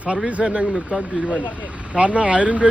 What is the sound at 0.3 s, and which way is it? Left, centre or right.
Speech, right.